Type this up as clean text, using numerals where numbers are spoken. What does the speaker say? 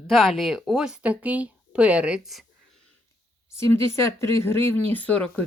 Далі ось такий перець 73 гривні 40.